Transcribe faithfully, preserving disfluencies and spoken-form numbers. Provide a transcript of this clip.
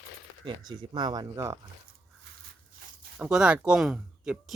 เนี่ยสี่สิบห้าวันก็ ทำความสะอาดกรงเก็บ